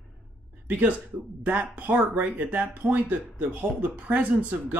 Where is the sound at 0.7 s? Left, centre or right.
Centre.